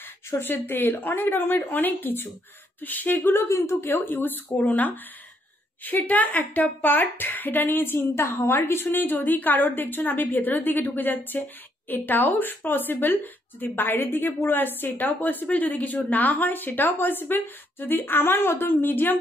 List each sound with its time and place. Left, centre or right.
0.3 s a woman's voice: left
3.4 s a woman's voice: left
3.8 s a woman's voice: left